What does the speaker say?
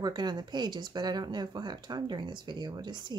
Working on the pages, but I don't know if we'll have time during this video. We'll just see.